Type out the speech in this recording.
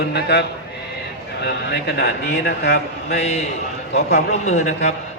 นะครับ ในขณะนี้นะครับไม่ขอความร่วมมือนะครับ